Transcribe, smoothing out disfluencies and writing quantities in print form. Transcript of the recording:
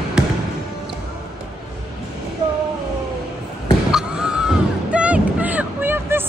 Dang, we have the